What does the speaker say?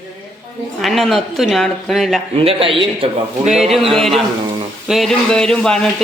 അന്നൊന്നും ഒത്തു ഞാൻ എടുക്കണില്ല. എന്റെ കൈ എടുത്തോ. വരും വരും വരും വരും പറഞ്ഞിട്ട്.